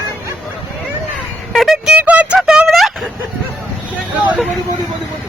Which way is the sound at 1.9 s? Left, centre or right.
Centre.